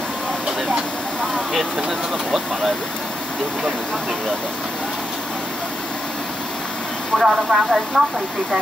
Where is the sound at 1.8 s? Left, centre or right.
Centre.